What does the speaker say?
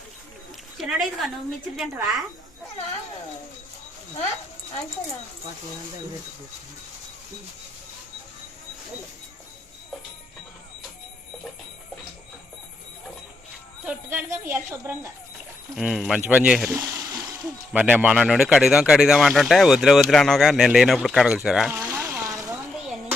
చిన్నడు ఇదిగో, నువ్వు మిర్చి తింటావా? తొట్టు కడగాం ఇవాళ శుభ్రంగా. మంచి పని చేశారు. మరి నేను మొన్న నుండి కడుగుదాం కడుగుదాం అంటుంటే వదిలే వదిలే అన్నావుగా, నేను లేనప్పుడు కడగలు సారా. వానగా ఉంది ఇవన్నీ.